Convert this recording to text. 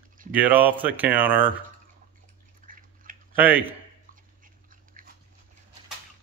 Get off the counter. Hey.